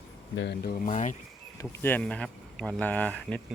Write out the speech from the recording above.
เดินดูไม้ทุกเย็นนะครับวันละนิด